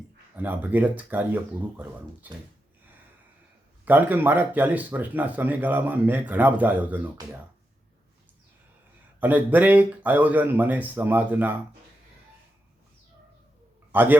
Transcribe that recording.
અને આ ભગીરથ કાર્ય પૂરું કરવાનું છે. કારણ કે મારા 40 વર્ષના સમયગાળામાં મેં ઘણા બધા આયોજનો કર્યા અને દરેક આયોજન મને સમાજના આગે.